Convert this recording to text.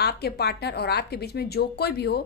आपके पार्टनर और आपके बीच में जो कोई भी हो।